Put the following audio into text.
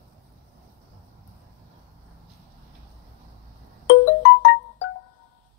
(no speech)